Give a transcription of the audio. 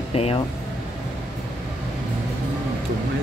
แล้ว ถุงให้